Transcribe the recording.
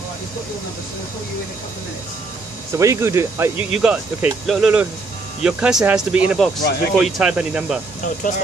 Right, he's got your number, so he'll call you in a couple of minutes. So what you go do? You got, okay. Look, look, look. Your cursor has to be in a box before you type any number. Oh, trust.